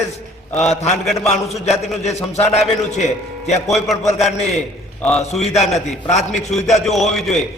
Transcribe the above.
થાનગઢમાં અનુસૂચિત જાતિનું જે સ્મશાન આવેલું છે ત્યાં કોઈ પણ પ્રકારની સુવિધા નથી. પ્રાથમિક સુવિધા જો હોવી જોઈએ.